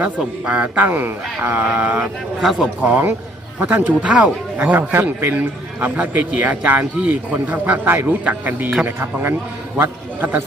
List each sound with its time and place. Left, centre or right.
0.0 s a man's voice: centre
1.6 s a sound: centre
2.4 s a man's voice: centre
2.8 s a man's voice: right
9.7 s a man's voice: right